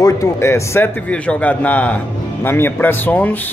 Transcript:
7 vias jogadas na minha Presonus.